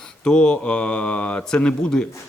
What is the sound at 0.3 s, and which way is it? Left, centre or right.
Speech, centre.